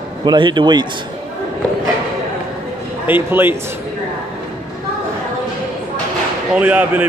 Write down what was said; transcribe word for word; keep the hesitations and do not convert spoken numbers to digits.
When I hit the weights. Eight plates. Only I've been able.